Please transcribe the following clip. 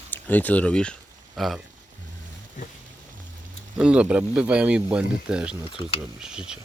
No i co zrobisz? A. No dobra, bywają i błędy też, no co zrobisz, życie.